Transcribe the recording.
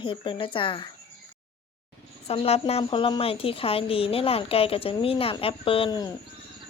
เฮ็ดเบิ่งเด้อจ้า สำหรับน้ำผลไม้ที่ขายดีในร้านไก่ก็จะมีน้ำแอปเปิล